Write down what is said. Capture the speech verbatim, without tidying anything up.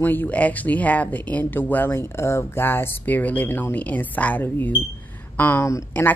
When you actually have the indwelling of God's spirit living on the inside of you. Um, and I